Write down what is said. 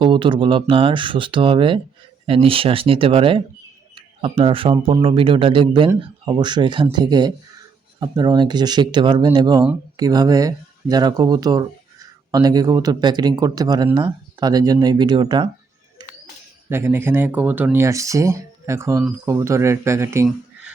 কবুতরগুলো আপনার সুস্থভাবে নিঃশ্বাস নিতে পারে। আপনারা সম্পূর্ণ ভিডিওটা দেখবেন, অবশ্যই এখান থেকে আপনারা অনেক কিছু শিখতে পারবেন এবং কিভাবে যারা কবুতর, অনেকে কবুতর প্যাকেটিং করতে পারেন না, তাদের জন্য এই ভিডিওটা। দেখেন, এখানে কবুতর নিয়ে আসছি, এখন কবুতরের প্যাকেটিং।